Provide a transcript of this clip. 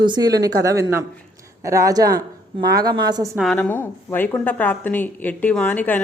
సుశీలుని కథ విందాం. రాజా, మాఘమాస స్నానము వైకుంఠ ప్రాప్తిని ఎట్టివానికైనా.